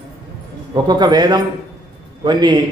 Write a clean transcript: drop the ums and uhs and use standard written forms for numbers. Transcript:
ఒక్కొక్క వేదం కొన్ని.